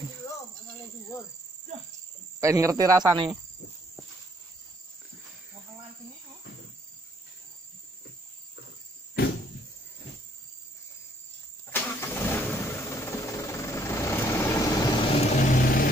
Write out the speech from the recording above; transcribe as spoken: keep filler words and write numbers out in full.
Pengen ngerti rasane.